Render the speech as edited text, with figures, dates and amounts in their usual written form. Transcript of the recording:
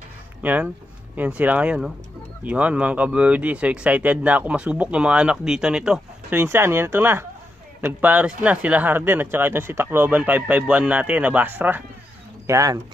Yan. Yan sila ngayon, no. Yan mga ka-birdie. So excited na ako masubok yung mga anak dito nito. So insan, yan ito na. Nagpares na sila Harden at saka itong si Tacloban 551 natin na Basra. Yan.